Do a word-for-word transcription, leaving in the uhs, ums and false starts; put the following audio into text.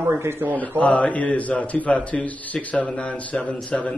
In case they wanted to call. Uh, it is uh, two five two, six seven nine, seven seven.